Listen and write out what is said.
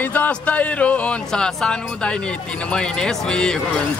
जस्तै रोन्छ, सानो दाइनी 3 महिने सुई हुन्छ।